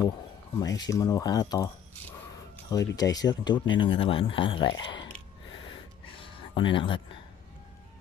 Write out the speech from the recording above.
Máy Shimano khá là to, hơi bị chảy xước một chút nên là người ta bán khá là rẻ. Con này nặng thật.